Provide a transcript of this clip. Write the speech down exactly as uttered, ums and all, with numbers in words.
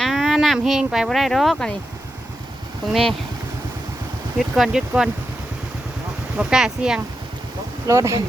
อ่าน้ำแห้งไปบ่ได้ดอกอันนี้ ตรงนี้ หยุดก่อนหยุดก่อน บ่กล้าเสี่ยง รถ